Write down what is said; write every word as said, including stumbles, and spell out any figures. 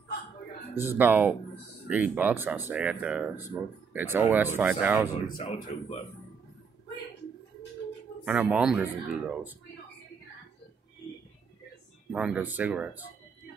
This is about eighty bucks, I'll say, at the smoke. It's O S five thousand. Sell to, but I know Mom doesn't do those. Mom does cigarettes.